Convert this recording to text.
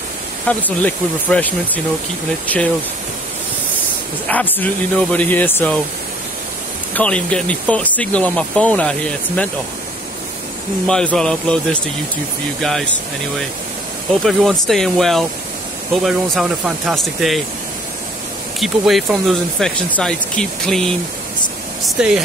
Having some liquid refreshments, you know, keeping it chilled. There's absolutely nobody here, so can't even get any signal on my phone out here. It's mental. Might as well upload this to YouTube for you guys anyway. Hope everyone's staying well. Hope everyone's having a fantastic day. Keep away from those infection sites. Keep clean. Stay